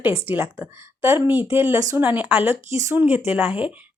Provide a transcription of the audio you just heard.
Tasty लागतं. तर मी इथे लसूण आणि आलं किसून घेतलेलं आहे.